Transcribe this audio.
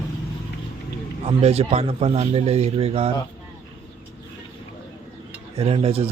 आंब्याचे पानं पण आणलेले आहे हिरवेगार. एरंडाचे.